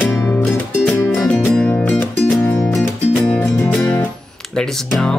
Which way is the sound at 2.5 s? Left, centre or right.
Centre.